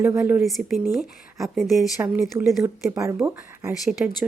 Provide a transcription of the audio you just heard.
ভালো রেসিপি নিয়ে আপনাদের সামনে তুলে ধরতে পারবো। আর সেটার জন্য।